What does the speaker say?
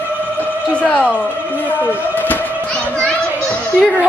Giselle, your feet. You're